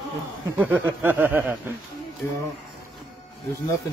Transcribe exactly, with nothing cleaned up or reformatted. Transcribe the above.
You know, there's nothing.